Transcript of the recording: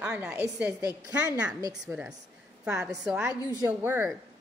are not. It says they cannot mix with us, Father. So I use your word.